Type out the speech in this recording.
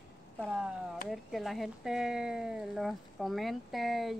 Para ver que la gente los comente.